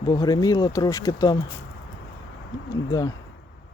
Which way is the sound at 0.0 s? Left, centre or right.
Centre.